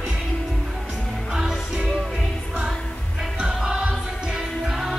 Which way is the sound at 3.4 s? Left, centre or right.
Centre.